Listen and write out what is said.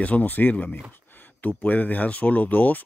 Eso no sirve, amigos. Tú puedes dejar solo dos.